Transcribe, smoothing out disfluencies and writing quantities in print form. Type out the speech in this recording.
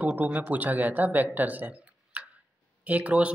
2 में पूछा गया था वेक्टर से। ए क्रॉस।